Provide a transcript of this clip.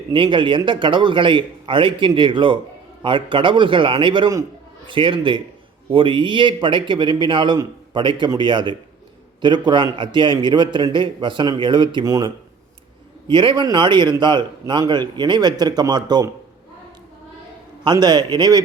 நீங்கள் எந்த கடவுள்களை அழைக்கின்றீர்களோ அக்கடவுள்கள் அனைவரும் சேர்ந்து ஒரு ஈயை படைக்க விரும்பினாலும் படைக்க முடியாது. திருக்குரான் அத்தியாயம் 22 வசனம் 73. இறைவன் நாடியிருந்தால் நாங்கள் இணை வைத்திருக்க மாட்டோம். அந்த இணை.